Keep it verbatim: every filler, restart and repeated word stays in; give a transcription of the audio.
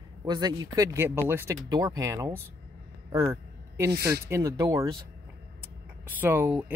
was that you could get ballistic door panels, or inserts in the doors, so